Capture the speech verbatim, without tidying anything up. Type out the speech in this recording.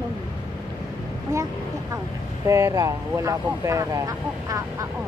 Pera. Wala akong pera.